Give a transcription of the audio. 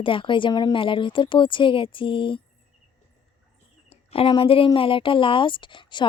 দেখো এই যে আমরা মেলার ভেতর পৌঁছে গেছি। আর আমাদের এই মেলাটা লাস্ট।